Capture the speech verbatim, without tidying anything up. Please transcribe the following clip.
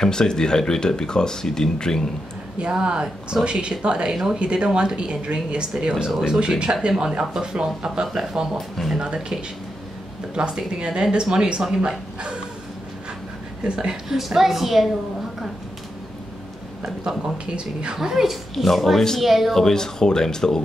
Hamster is dehydrated because he didn't drink. Yeah, so she, she thought that, you know, he didn't want to eat and drink yesterday also. So she Yeah, drink. Trapped him on the upper floor, upper platform of Mm. another cage, the plastic thing. And then this morning we saw him like, it's like, I don't His fur is know. yellow. How come? Like we thought gone case already. How come his, his fur is No, always yellow? Always hold the hamster over.